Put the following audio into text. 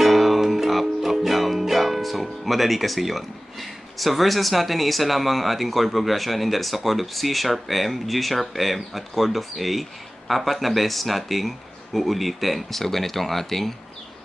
Down, up, up, down, down. So, madali kasi yon. Sa verses natin, isa lamang ang ating chord progression, and that's the chord of C sharp M, G sharp M, at chord of A. Apat na beses nating uulitin. So, ganito ang ating